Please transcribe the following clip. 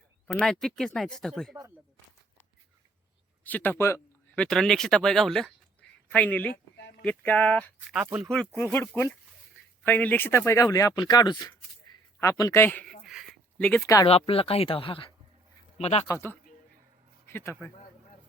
पण नाही, पिक्कीच नाही सीताफळ. सीताफळ मित्रांनो, एक सीताफळ गावलं फायनली. इतका आपण हुडकून हुडकून फायनली एक सीताफळ गावले. आपण काढूच, आपण काय लगेच काढू, आपल्याला काही दाव. हा, मग दाखवतो सीताफळ.